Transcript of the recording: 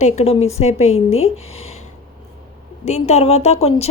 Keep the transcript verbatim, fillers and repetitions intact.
ఎక్కడో మిస్ అయిపోయింది. దీని తర్వాత కొంచెం.